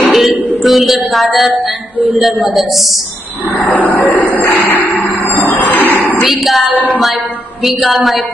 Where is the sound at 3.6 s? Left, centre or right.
Left.